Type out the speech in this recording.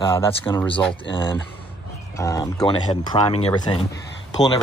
That's going to result in going ahead and priming everything, pulling everything.